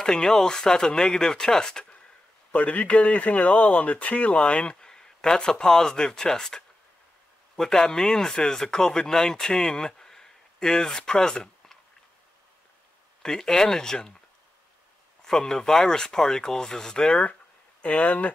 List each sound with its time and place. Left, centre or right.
0.0 s speech: centre
2.5 s a man's voice: left
4.7 s a sound: centre
5.7 s a man's voice: centre
13.2 s speech: centre
15.2 s speech: centre
17.8 s a man's voice: left